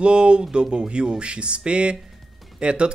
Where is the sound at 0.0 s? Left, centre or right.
Right.